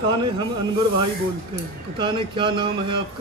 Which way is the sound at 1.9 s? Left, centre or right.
Centre.